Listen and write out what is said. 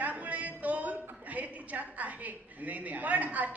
त्यामुळे तो हे तिच्यात आहे. नाही, पण आहे.